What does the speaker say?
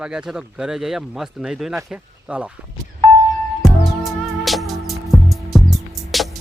વાગ્યા છે, તો ઘરે જઈએ, મસ્ત નહીં ધોઈ નાખીએ. તો હાલો.